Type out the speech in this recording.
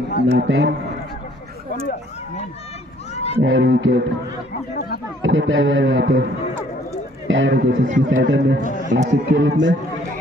नाकाम और विकेट खोता हुआ वहाँ पे और यशस्वी फाइटर में आसिफ के रूप में।